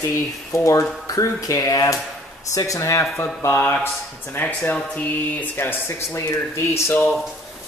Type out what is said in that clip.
Ford Crew Cab, 6.5 foot box. It's an XLT. It's got a 6-liter diesel.